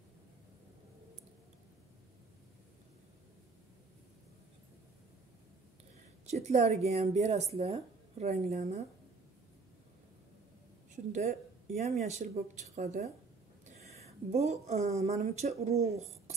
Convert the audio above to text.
Chetlariga ham berasizlar ranglarni. Shunda yam-yashil bo'lib chiqadi. Bu menimcha urug'